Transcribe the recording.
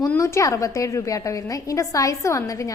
367 രൂപയാട്ടോ വരുന്നത്. ഇതിന്റെ സൈസ് വന്നിട്ട്.